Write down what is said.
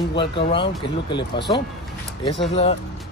Un walk around, que es lo que le pasó. Esa es la.